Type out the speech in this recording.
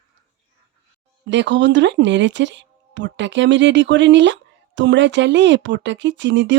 দেখো বন্ধুরা, নেড়ে চেড়ে পুরটাকে আমি রেডি করে নিলাম। তোমরা চাইলে এই পুরটাকে চিনি দিয়ে।